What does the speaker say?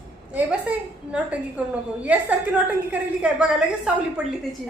ए बस आहे, नौटंकी करू नको. येस सारखी नौटंकी करायली काय बघा, लगेच सावली पडली त्याची.